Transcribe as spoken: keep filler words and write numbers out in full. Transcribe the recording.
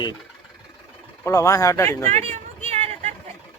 ઓલા વાહે અડાડી ન. મૂકી.